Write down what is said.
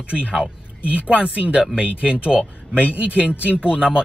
最好，一贯性的每天做，每一天进步那么。